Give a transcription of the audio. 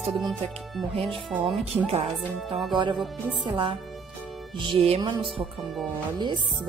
Todo mundo tá morrendo de fome aqui em casa, então agora eu vou pincelar gema nos rocamboles.